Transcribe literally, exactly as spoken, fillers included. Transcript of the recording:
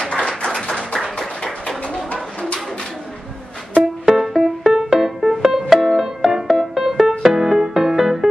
(no speech)